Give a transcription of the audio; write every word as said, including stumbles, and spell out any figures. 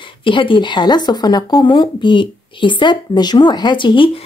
في هذه الحالة سوف نقوم بحساب مجموع هذه.